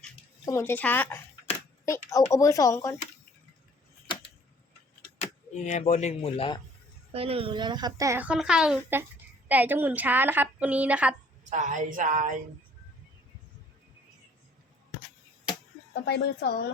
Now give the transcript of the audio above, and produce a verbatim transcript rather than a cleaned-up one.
จะหมุนจะช้าเฮ้ยเอาเอาเบอร์สองก่อน ยังไงเบอร์หนึ่งหมุนละ เบอร์หนึ่งหมุนแล้วนะครับ แต่ค่อนข้างแต่แต่จะหมุนช้านะครับ ตัวนี้นะครับ สายสาย ต่อไปเบอร์สอง